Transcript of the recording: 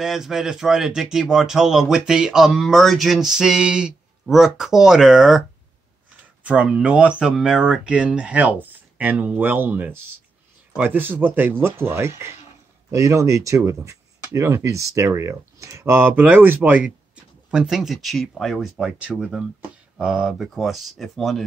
Man's Maddest Writer, Dick DeBartolo, with the emergency recorder from North American Health and Wellness. All right, this is what they look like. Now, you don't need two of them. You don't need stereo. But I always buy, when things are cheap, I always buy two of them because if one